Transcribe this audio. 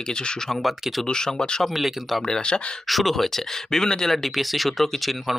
কিছু সুসংবাদ, কিছু দুঃসংবাদ, সব মিলে কিন্তু আপডেট আসা শুরু হয়েছে। বিভিন্ন জেলার ডিপিএসসি সূত্র কিছু ইনফরমেশন।